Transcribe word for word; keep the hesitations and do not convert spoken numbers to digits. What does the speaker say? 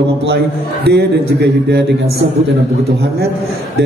Mempelai Dea dan juga Yuda dengan sambutan yang begitu hangat. Dan